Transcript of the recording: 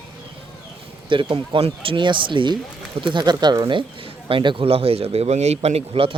তো এরকম কন্টিনিউয়াসলি হতে থাকার কারণে পানিটা ঘোলা হয়ে যাবে এবং এই পানি ঘোলা।